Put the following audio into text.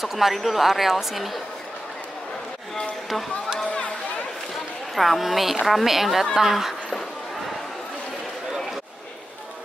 Kemari dulu areal sini. Tuh. Rame, rame yang datang.